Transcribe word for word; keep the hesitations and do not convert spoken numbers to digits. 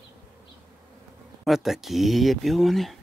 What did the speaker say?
Вот такие пионы.